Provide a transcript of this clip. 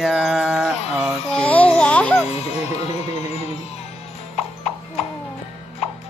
Ya, oke.